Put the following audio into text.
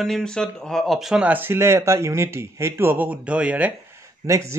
চিননিমছত option আছিলে এটা unity, সেইটো হ'ব শুদ্ধ ইয়াৰে। নেক্সট।